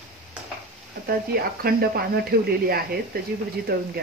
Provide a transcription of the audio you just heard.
आता जी अखंड पानं ठेवलेली आहेत त्याची भजी तळून घ्या.